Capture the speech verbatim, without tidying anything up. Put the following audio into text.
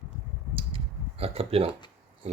อ่ะครับพี่น้อง